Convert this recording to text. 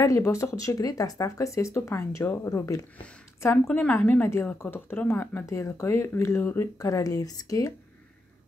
Либоси худша гиред, доставка 350 рубл. Сар мекунем аҳми моделако, духтаро, моделакои велюри королевский.